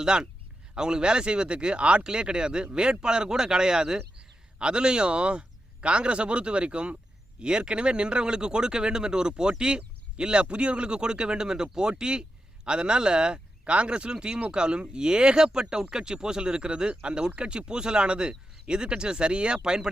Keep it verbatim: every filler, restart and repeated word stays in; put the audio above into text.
தான். அவங்களுக்கு வேலை செய்வதற்கு ஆட்களே கிடையாது, வேட்பாளர் கூட கிடையாது. அதுலேயும் காங்கிரஸை பொறுத்த வரைக்கும் ஏற்கனவே நின்றவங்களுக்கு கொடுக்க வேண்டும் என்ற ஒரு போட்டி, இல்லை புதியவர்களுக்கு கொடுக்க வேண்டும் என்ற போட்டி. அதனால் காங்கிரஸிலும் திமுகவிலும் ஏகப்பட்ட உட்கட்சி பூசல் இருக்கிறது. அந்த உட்கட்சி பூசலானது எதிர்க்கட்சிகள் சரியாக பயன்படுத்தி.